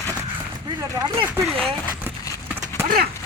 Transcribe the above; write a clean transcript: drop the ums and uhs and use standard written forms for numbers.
Speed அட்ரா, speed அட்ரா.